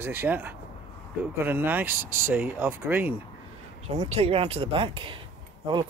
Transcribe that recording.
This yet, but we've got a nice sea of green. So I'm going to take you round to the back, have a look.